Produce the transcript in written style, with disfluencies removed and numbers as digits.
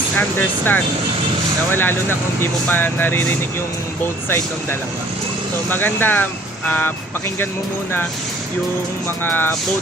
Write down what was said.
Understand. No, lalo na kung di mo pa naririnig yung both side ng dalawa. So maganda, pakinggan mo muna yung mga both.